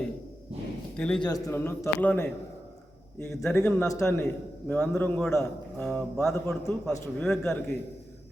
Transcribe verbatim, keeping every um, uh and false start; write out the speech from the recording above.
తెలియజేస్తున్నాను. త్వరలోనే ఈ జరిగిన నష్టాన్ని మేమందరం కూడా ఆ, బాధపడుతూ ఫస్ట్ వివేక్ గారికి.